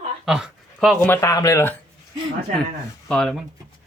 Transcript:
อ๋อพ่อกูมาตามเลยเหรอ อ๋อใช่ไหม พอแล้วมั้ง